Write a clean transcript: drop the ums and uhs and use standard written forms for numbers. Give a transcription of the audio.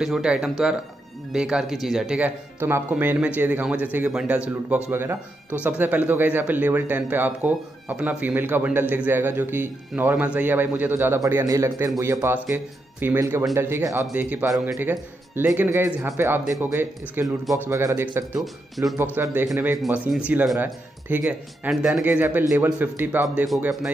छोटे आइटम तो यार बेकार की चीज़ है, ठीक है। तो मैं आपको मेन मेन चीज़ दिखाऊंगा जैसे कि बंडल्स, लूट बॉक्स वगैरह। तो सबसे पहले तो गाइस यहाँ पे लेवल 10 पे आपको अपना फीमेल का बंडल दिख जाएगा, जो कि नॉर्मल सही है भाई, मुझे तो ज़्यादा बढ़िया नहीं लगते हैं भैया पास के फीमेल के बंडल, ठीक है, आप देख ही पा रहे होंगे, ठीक है। लेकिन गाइस यहाँ पे आप देखोगे इसके लूट बॉक्स वगैरह देख सकते हो, लूट बॉक्स यार देखने में एक मशीन सी लग रहा है, ठीक है। And then guys यहाँ पे लेवल 50 पे आप देखोगे अपना।